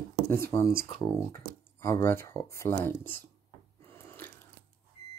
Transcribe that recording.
This one's called Our Red Hot Flames.